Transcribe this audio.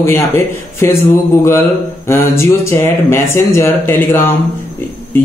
यहाँ पे Facebook, Google, Jio chat, Messenger, Telegram,